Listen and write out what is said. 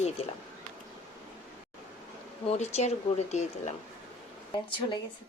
দিয়ে দিলাম, মরিচের গুঁড়ো দিয়ে দিলাম। চলে গেছে।